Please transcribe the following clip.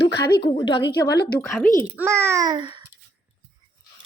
দু খাবি? ডগিকে বলো, দু খাবি? মা।